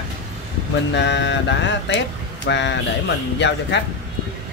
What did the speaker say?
Mình đã test và để mình giao cho khách.